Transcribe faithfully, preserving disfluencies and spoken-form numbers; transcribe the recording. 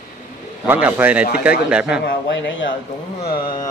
Quán cà phê này thiết kế cũng đẹp ha. Mà quay nãy giờ cũng.